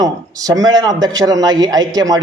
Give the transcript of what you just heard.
ಸಮ್ಮೇಳನಾಧ್ಯಕ್ಷರನ್ನಾಗಿ ಆಯ್ಕೆ ಮಾಡಿ.